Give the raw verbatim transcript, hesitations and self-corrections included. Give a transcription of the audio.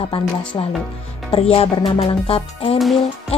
delapan belas lalu. Pria bernama lengkap Emil.